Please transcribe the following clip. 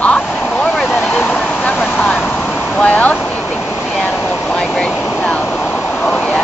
Often warmer than it is in the summertime. Why else do you think you see animals migrating south? Oh yeah.